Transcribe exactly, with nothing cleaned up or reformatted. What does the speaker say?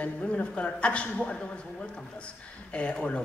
And women of color actually who are the ones who welcomed us uh, all over.